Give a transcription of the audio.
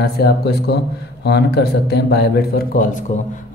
यहाँ से आपको इसको ऑन कर सकते हैं vibrate for calls को।